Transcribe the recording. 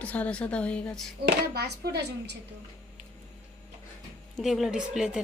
সাদা সাদা হয়ে গেছে। ওটা বাষ্পটা জমছে তো। দিয়ে এগুলো ডিসপ্লেতে।